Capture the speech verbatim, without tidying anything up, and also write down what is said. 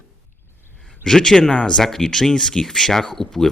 Życie na zakliczyńskich wsiach upływało.